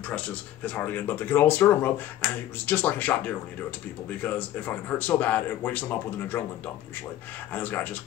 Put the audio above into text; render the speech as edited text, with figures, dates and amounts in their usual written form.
Pressed his heart again, but the good old sternum rub, and it was just like a shot deer when you do it to people because it fucking hurts so bad, it wakes them up with an adrenaline dump usually. And this guy just